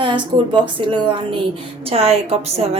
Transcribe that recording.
School బాక్సులు అన్ని చాయ్ cups.